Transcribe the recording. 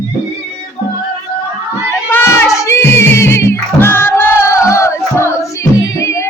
বাঁশি।